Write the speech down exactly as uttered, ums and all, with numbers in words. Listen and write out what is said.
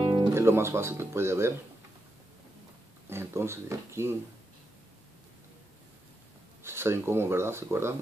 Es lo más fácil que puede haber. Entonces de aquí, saben cómo, ¿verdad? ¿Se acuerdan?